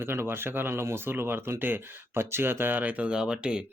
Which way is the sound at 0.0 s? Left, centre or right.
Right.